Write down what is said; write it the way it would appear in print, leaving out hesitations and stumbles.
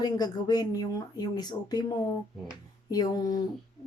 Rin gagawin yung SOP mo, yung